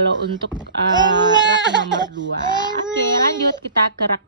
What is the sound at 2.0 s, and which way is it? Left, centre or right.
Speech, right.